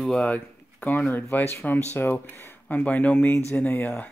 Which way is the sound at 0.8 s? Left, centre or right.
Left.